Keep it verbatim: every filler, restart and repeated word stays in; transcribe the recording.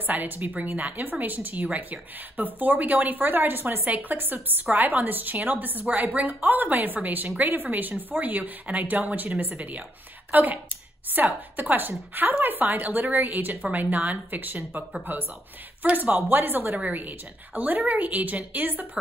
Excited to be bringing that information to you right here. Before we go any further, I just want to say click subscribe on this channel. This is where I bring all of my information, great information for you, and I don't want you to miss a video. Okay, so the question, how do I find a literary agent for my nonfiction book proposal? First of all, what is a literary agent? A literary agent is the person